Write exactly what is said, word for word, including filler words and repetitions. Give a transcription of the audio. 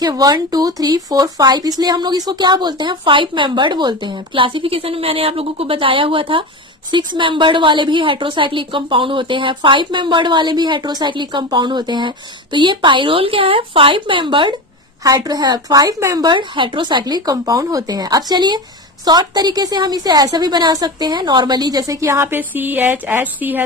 One two three four five, इसलिए हम लोग इसको क्या बोलते हैं, फाइव मेंबर्ड बोलते हैं। क्लासिफिकेशन में मैंने आप लोगों को बताया हुआ था, सिक्स मेंबर्ड वाले भी हेट्रोसाइक्लिक कंपाउंड होते हैं, फाइव मेंबर्ड वाले भी हेट्रोसाइक्लिक कंपाउंड होते हैं। तो ये पायरोल क्या है, five membered hetero five membered heterocyclic compound होते हैं। अब चलिए शॉर्ट तरीके से हम इसे ऐसा भी बना सकते हैं नॉर्मली, जैसे कि यहाँ पे C H H C है।